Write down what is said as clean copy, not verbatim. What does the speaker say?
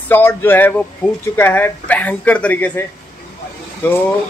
Resort जो है वो फूट चुका है भयंकर तरीके से। तो।